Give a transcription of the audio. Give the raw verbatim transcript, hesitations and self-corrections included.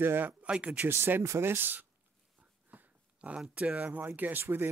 Uh, I could just send for this, and uh, I guess within